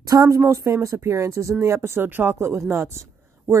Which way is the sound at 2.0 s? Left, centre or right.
Right.